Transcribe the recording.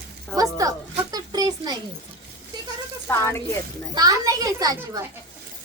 मस्त, फक्त ट्रेस नाही घ्यायचा. ताण घेत नाही. ताण नाही घ्यायचा अजिबात.